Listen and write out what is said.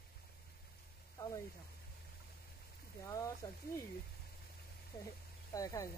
当了一条小鲫鱼，嘿嘿，大家看一下。